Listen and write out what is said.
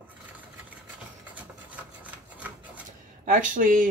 Actually,